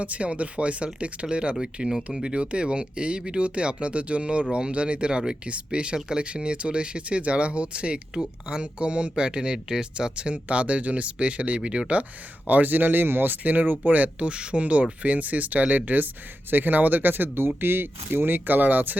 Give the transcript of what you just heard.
আছি আমাদের ফয়সাল টেক্সটাইলের আরও একটি নতুন ভিডিওতে এবং এই ভিডিওতে আপনাদের জন্য রমজান ঈদের আরও একটি স্পেশাল কালেকশন নিয়ে চলে এসেছে। যারা হচ্ছে একটু আনকমন প্যাটার্নের ড্রেস চাচ্ছেন তাদের জন্য স্পেশালি এই ভিডিওটা। অরিজিনালি মসলিনের উপর এত সুন্দর ফেন্সি স্টাইলের ড্রেস। সেখানে আমাদের কাছে দুটি ইউনিক কালার আছে।